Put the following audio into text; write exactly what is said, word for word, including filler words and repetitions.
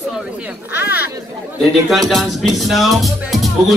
Then they can dance peace now. We go.